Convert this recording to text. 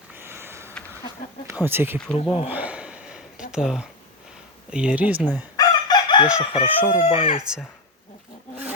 Ось який порубав. Тут є різне, є що хорошо рубається.